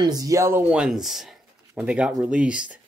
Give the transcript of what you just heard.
Yellow ones when they got released.